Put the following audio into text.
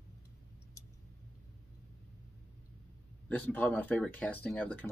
This is probably my favorite casting of the